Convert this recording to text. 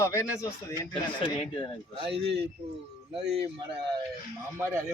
Awareness వస్తుంది ఏంటి? తెలుస్తుంది ఏంటిది అనేది. ఇది ఇప్పుడు ఉన్నది మన మహమ్మారి అదే.